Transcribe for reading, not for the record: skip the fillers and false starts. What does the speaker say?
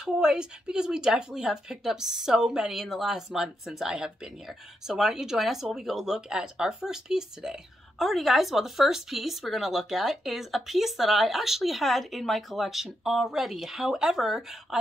toys, because we definitely have picked up so many in the last month since I have been here. So why don't you join us while we go look at our first piece today. Alrighty guys, well the first piece we're going to look at is a piece that I actually had in my collection already. However, I